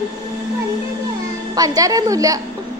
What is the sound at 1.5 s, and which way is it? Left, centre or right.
Speech, centre.